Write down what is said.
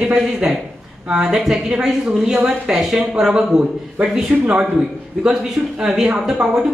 Sacrifice is that. That sacrifice is only our passion or our goal, but we should not do it because we have the power to.